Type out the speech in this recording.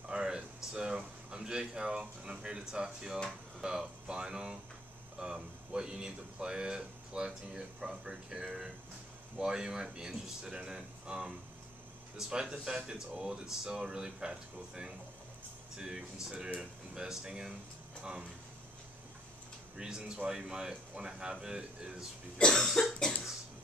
Alright, so I'm Jake Howell, and I'm here to talk to y'all about vinyl, what you need to play it, collecting it, proper care, why you might be interested in it. Despite the fact it's old, it's still a really practical thing to consider investing in. Reasons why you might want to have it is because it's